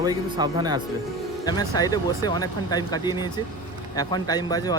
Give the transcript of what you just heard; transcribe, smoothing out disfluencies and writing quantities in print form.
সবাই কিন্তু সাবধানে আসবে। ড্যামের সাইডে বসে অনেকক্ষণ টাইম কাটিয়ে নিয়েছি। এখন টাইম বাজে।